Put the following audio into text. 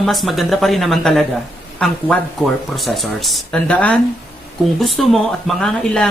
Mas maganda pa rin naman talaga ang quad-core processors. Tandaan, kung gusto mo at mangangailangan